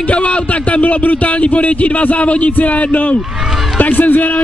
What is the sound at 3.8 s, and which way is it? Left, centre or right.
Speech, left.